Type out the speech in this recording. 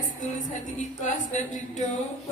Tulus hati ikhlas dan ridho.